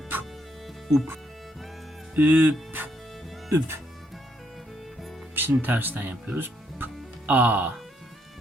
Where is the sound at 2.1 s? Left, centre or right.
Right.